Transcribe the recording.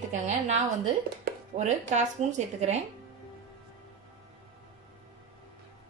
சேர்த்துக்கங்க. நான் வந்து ஒரு 1/4 ஸ்பூன் சேர்த்துக்கிறேன்.